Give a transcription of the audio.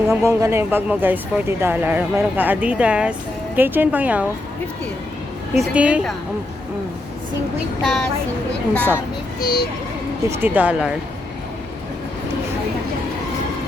Bongga-bongga na yung bag mo, guys, $40. Mayroon ka Adidas. Keychain pang yaw? 50. 50? 50, 50, Unsap. 50. $50.